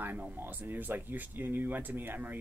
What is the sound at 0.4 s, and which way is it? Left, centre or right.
Speech, right.